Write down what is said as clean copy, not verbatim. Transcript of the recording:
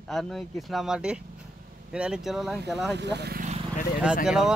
ᱟᱨ ᱱᱩᱭ ᱠᱨᱤᱥᱱᱟ ᱢᱟᱨᱰᱤ᱾ ᱢᱮᱱᱮᱫ ᱞᱤᱧ ᱪᱚᱞᱚ ᱞᱟᱝ ᱪᱟᱞᱟᱣ ᱦᱤᱡᱩᱜᱼᱟ᱾ ᱟᱨ ᱪᱚᱞᱚ।